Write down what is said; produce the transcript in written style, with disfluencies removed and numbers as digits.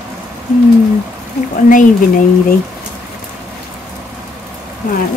I've got a navy. Right,